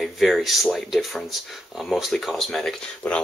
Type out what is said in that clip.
A very slight difference, mostly cosmetic, but I'll